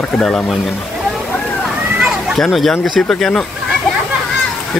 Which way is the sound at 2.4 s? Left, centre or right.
Centre.